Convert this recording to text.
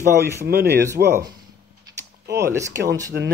Value for money as well. Alright, let's get on to the